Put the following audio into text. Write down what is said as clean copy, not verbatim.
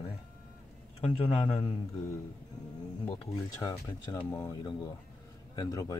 현존하는 그 뭐 독일차 벤츠나 뭐 이런 거 랜드로버.